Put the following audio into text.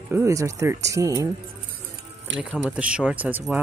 Ooh, these are 13. And they come with the shorts as well.